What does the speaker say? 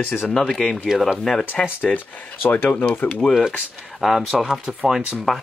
This is another Game Gear that I've never tested, so I don't know if it works, so I'll have to find some batteries.